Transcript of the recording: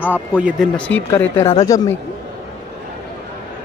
आपको ये दिन नसीब करे 13 रजब में।